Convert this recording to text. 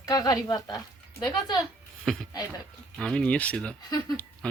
কাকারি পাতা দেখেছো? এই দেখো, আমি নিয়ে এসেছি তো।